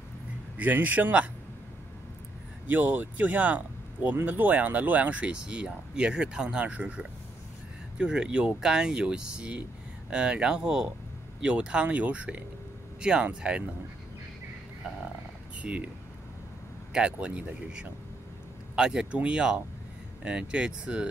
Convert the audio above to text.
人生啊，有就像我们的洛阳的洛阳水席一样，也是汤汤水水，就是有干有稀，然后有汤有水，这样才能去概括你的人生。而且中医药，这次。